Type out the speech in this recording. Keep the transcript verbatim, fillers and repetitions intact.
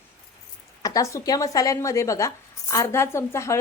आता सुक्या मसाल्यांमध्ये बघा, अर्धा चमचा हळद.